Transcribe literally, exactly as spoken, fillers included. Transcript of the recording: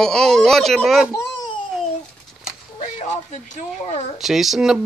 Oh, watch it, bud. Oh, right off the door. Chasing the